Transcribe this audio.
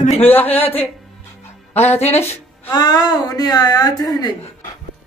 አያቴ፣ አያቴ ነሽ? አዎ፣ እኔ አያትህ ነኝ።